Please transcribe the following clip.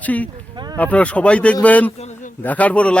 আপনারা সবাই দেখবেন, দেখার পরে।